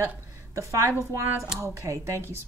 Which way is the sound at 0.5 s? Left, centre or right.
Right.